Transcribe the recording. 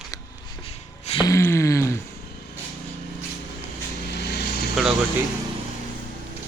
ఇక్కడ ఒకటి.